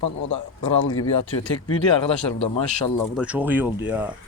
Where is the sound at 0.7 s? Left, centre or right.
Left.